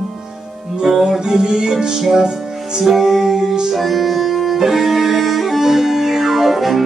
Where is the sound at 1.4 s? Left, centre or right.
Right.